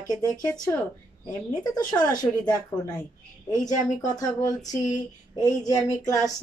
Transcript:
আমাকে দেখেছো? এমনিতে তো সরাসরি দেখো নাই। এই যে আমি কথা বলছি, এই যে আমি ক্লাস।